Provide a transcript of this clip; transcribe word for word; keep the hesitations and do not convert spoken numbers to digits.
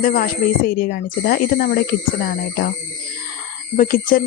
ഇത് wash base area കാണിച്ചത്. ഇത് നമ്മുടെ കിച്ചണാണ് കേട്ടോ. അപ്പോൾ കിച്ചൺ.